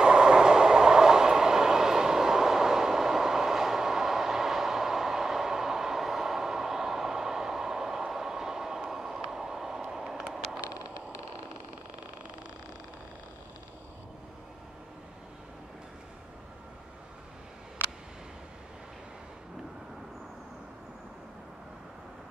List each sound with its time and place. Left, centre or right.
0.0 s train: centre